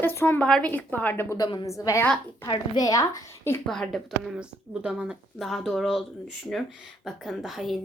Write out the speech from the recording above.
Sonbahar ve ilkbaharda budamanızı veya ilkbaharda budamanı daha doğru olduğunu düşünüyorum. Bakın daha yeni.